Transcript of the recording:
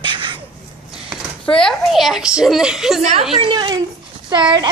For every action, there's Now for Newton's third.